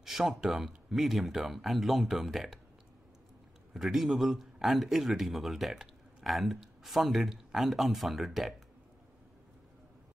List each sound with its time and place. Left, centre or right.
0.0 s a man's voice: centre
3.7 s a man's voice: centre